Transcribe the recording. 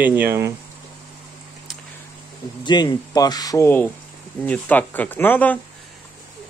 День пошел не так, как надо.